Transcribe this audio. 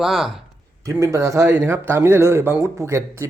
ลา พิมพ์เป็นภาษาไทยนะครับ ตามนี้ได้เลยบังวุฒภูเก็ต